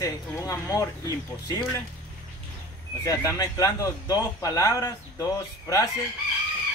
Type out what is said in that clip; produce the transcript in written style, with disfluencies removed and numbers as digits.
Un amor imposible. O sea, está mezclando dos palabras, dos frases.